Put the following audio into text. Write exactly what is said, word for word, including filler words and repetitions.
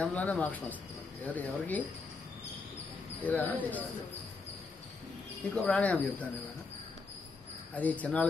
జన్మలోనే మోక్షం వస్తుంది. ఎవరు ఎవరికి ఇలా ఇంకో ప్రాణాయామం చెప్తాను ఇవాళ. అది చిన్నాళ్ళు.